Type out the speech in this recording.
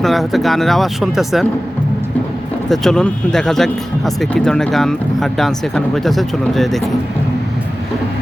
আপনারা হয়তো গানের আওয়াজ শুনতেছেন। তো চলুন দেখা যাক আজকে কী ধরনের গান আর ডান্স এখানে হইতেছে, চলুন যেয়ে দেখি।